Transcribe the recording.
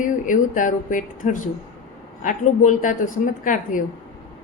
એવું તારું પેટ થરજું. આટલું બોલતાં તો ચમત્કાર થયો.